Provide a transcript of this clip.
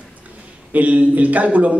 El cálculo.